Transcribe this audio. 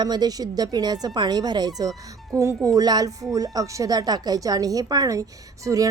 त्यामध्ये शुद्ध पिण्याचं पाणी भरायचं, कुंकू, लाल फूल, अक्षदा टाकायच्या आणि हे पाणी सूर्य.